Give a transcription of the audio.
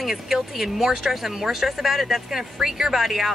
As guilty and more stress and more stress about it, that's going to freak your body out.